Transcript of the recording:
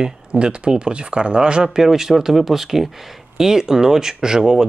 Дэдпул против Карнажа, первый и четвертый выпуски, и Ночь живого.